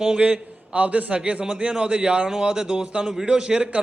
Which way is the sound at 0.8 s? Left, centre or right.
Right.